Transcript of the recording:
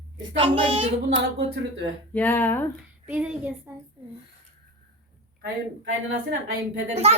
İstanbul'a gidiyordu, bunları götürdü. Ya. Bize göstersene. Kaynanasıyla kayınpederi.